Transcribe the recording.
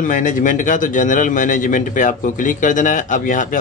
Management का, तो general management पे आपको क्लिक कर देना है। अब यहाँ पे।